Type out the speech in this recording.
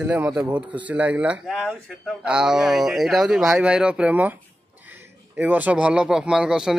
ମୋତେ ବହୁତ ଖୁସି ଲାଗିଲା। ଆଉ ଏଇଟା ହେଉଛି ଭାଇ ଭାଇର ପ୍ରେମ। ଏ ବର୍ଷ ଭଲ ପରଫର୍ମାନ୍ସ କରିଛନ୍ତି।